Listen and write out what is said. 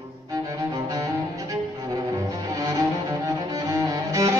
(no speech)